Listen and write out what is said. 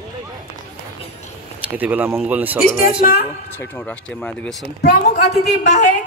यति बेला मङ्गोल नेसनल अर्गनाइजेसनको छैठौँ राष्ट्रिय महाधिवेशन। प्रमुख अतिथि बाहेक।